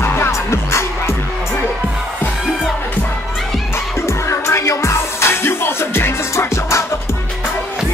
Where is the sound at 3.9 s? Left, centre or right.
Left.